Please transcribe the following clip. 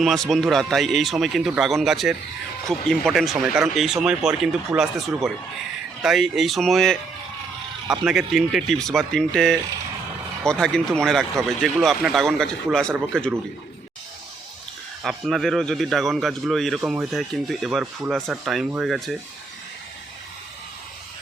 মাস বন্ধুরা, তাই এই সময় কিন্তু ড্রাগন গাছের খুব ইম্পর্ট্যান্ট সময়, কারণ এই সময় পর কিন্তু ফুল আসতে শুরু করে। তাই এই সময়ে আপনাকে তিনটে টিপস বা তিনটে কথা কিন্তু মনে রাখতে হবে, যেগুলো আপনার ড্রাগন গাছে ফুল আসার পক্ষে জরুরি। আপনাদেরও যদি ড্রাগন গাছগুলো এরকম হয়ে থাকে, কিন্তু এবার ফুল আসার টাইম হয়ে গেছে।